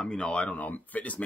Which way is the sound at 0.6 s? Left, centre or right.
Left.